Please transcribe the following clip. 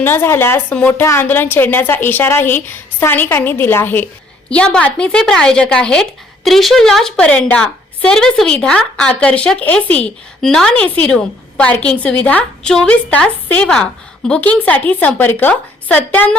न झाल्यास मोठं आंदोलन छेडण्याचा इशाराही स्थानिकांनी दिला आहे. या बातमीचे प्रायोजक आहेत त्रिशूल लॉज, परंडा. सर्व सुविधा, आकर्षक AC, non AC room, parking सुविधा, 24 तास सेवा. बुकिंगसाठी संपर्क 97.